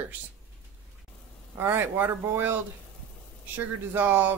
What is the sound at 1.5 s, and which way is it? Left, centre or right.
Speech, right.